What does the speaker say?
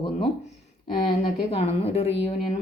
പോകുന്നു എന്നൊക്കെ കാണുന്നു. ഒരു റീയൂണിയനും.